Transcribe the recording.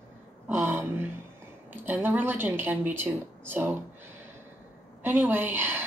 And the religion can be too. So anyway,